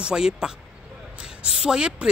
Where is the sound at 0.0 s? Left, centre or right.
Centre.